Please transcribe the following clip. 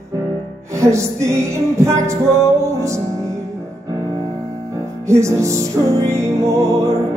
As the impact grows near, is it a scream or